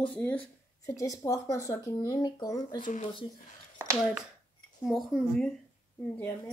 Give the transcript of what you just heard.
Ist. Für das braucht man so eine Genehmigung, also was ich halt machen will in der.